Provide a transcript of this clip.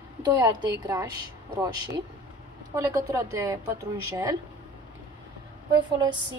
Doi ardei grași roșii, o legătură de pătrunjel. Voi folosi